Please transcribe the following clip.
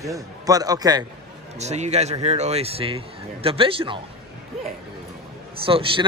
But okay, so you guys are here at OAC. Divisional. Yeah. So